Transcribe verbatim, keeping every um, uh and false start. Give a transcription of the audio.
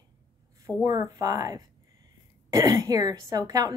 four or five here. So counting.